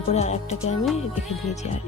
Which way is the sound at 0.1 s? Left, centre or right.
Centre.